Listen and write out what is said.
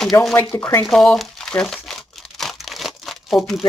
You don't like the crinkle, just hope you